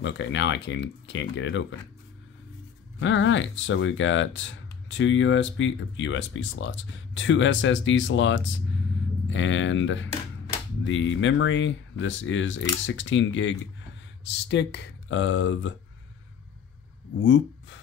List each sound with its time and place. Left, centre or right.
0.0 s speech: left
3.0 s speech: left
17.2 s speech: left